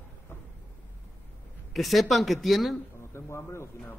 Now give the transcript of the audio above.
Que sepan que tienen. Cuando tengo hambre o sin hambre.